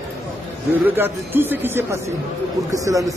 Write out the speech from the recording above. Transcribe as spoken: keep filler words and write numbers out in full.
De regarder tout ce qui s'est passé pour que cela ne